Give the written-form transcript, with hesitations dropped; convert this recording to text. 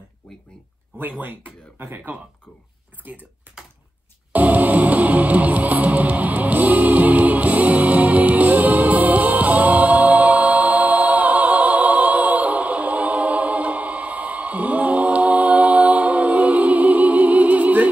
Wink, wink. Wink, wink. Yeah. Okay, come on. Cool. Let's get it.